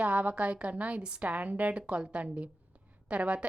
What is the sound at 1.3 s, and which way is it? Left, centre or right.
A woman's voice, right.